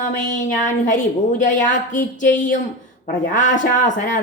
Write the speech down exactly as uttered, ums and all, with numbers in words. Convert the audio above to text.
ഞാൻ ഹരിപൂജയാക്കി ചെയ്യും പ്രജാശാസന.